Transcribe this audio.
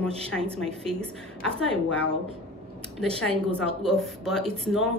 Much shine to my face. After a while, the shine goes out off, but it's not.